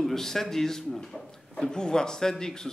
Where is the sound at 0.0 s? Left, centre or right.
Centre.